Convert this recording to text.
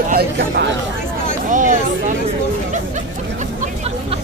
Like, come on.